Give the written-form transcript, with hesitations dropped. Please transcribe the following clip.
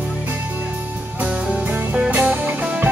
(no speech)